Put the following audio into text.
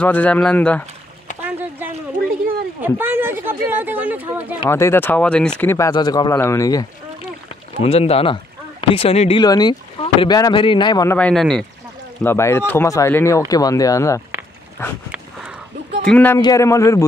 बजे जाम्ला नि त। 5 बजे जानु। अँ त्यही त, 6 बजे निस्किने, 5 बजे कपडा लगाउने के हुन्छ नि त होइन? फिक्स हो नि, डिल हो नि। फेरि बिहान फेरि नाइ भन्न पाइन्न नि। ल भाइ, थोमस भाइले नि ओके भनिदियो होइन। तिम्रो नाम के अरे? मैले फेरि।